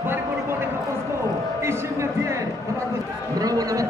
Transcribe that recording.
Barimo Ruboneka Bosco, Ishimwe Pierre, murabona.